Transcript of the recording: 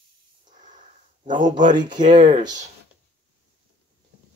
Nobody cares.